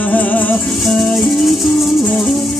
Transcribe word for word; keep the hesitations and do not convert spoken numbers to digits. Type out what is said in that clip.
愛。